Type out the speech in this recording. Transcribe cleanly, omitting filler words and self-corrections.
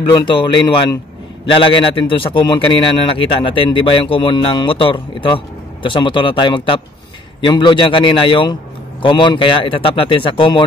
Blue to lane 1, lalagay natin dun sa common kanina na nakita natin. Di ba yung common ng motor? Ito sa motor na tayo magtap. Yung blue dyan kanina yung common, kaya itatap natin sa common.